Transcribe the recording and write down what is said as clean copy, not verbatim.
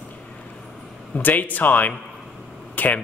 Datetime can